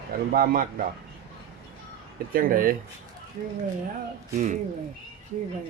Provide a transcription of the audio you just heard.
กันว่ามักดอกเฮ็ดจังได ซื้อไปแล้วซื้อไปซื้อไป